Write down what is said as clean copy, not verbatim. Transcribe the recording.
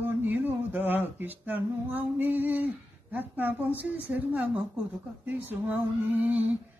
निलो द कृष्ण नुहाउने, हातमा बंसी शिरमा मुकुट कति सुहाउने।